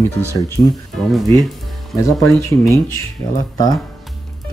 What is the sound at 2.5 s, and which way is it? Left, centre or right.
Speech, centre.